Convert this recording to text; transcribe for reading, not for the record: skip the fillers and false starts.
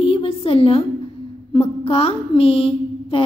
वसल्लम मक्का में।